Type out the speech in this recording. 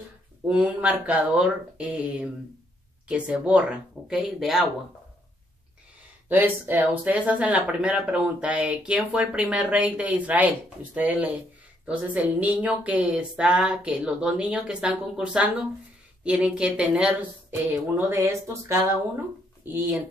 Un marcador que se borra, ¿ok? De agua. Entonces, ustedes hacen la primera pregunta, ¿quién fue el primer rey de Israel? Entonces el niño que está, que los dos niños que están concursando tienen que tener uno de estos cada uno y